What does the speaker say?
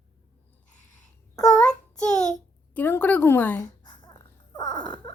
ঘুমাচ্ছে। কিরম করে ঘুমায়?